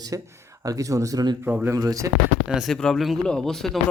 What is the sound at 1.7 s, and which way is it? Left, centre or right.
Speech, right.